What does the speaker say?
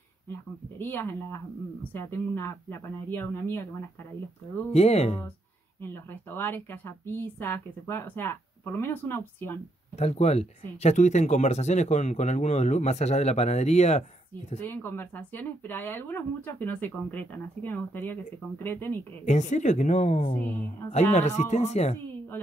En las confiterías, o sea, tengo la panadería de una amiga que van a estar ahí los productos. Bien. En los restobares que haya pizzas, que se pueda, o sea, por lo menos una opción. Tal cual. Sí. ¿Ya estuviste en conversaciones con algunos más allá de la panadería? Sí, estoy en conversaciones, pero hay algunos muchos que no se concretan, así que me gustaría que se concreten y que... ¿En serio que no? Sí, o sea, ¿Hay una resistencia? Sí, o